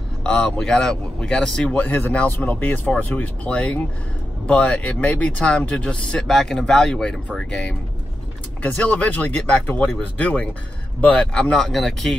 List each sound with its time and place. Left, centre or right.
0.2 s a man's voice: centre